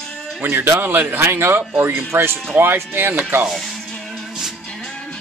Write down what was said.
When you're done, let it hang up, or you can press it twice to end the call.